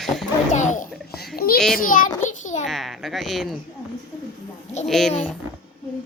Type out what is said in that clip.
ตัวใหญ่อันนี้ N เทียนนี่เทียน แล้วก็ N N N.